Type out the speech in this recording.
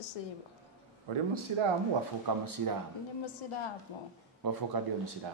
Kisiibo. Oli musiraamu? Wafuuka musiraamu? Ndi musiraamu. Wafuuka ddi omusiraamu?